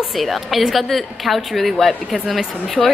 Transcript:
We'll see though. I just got the couch really wet because of my swim shorts.